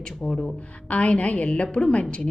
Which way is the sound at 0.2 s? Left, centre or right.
Centre.